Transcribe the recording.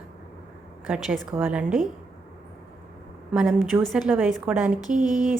Cut చేసుకోవాలండి. మనం జ్యూసర్లో వేసుకోవడానికి.